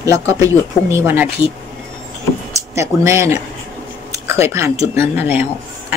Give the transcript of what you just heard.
แล้วก็ไปหยุดพรุ่งนี้วันอาทิตย์ แต่คุณแม่เนี่ย เคยผ่านจุดนั้นมาแล้ว